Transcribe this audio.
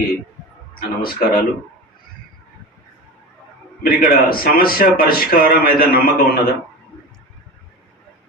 నా నమస్కారాలు. మీరు ఇక్కడ సమస్య పరిష్కారం అయితే నమ్మకం ఉన్నదా?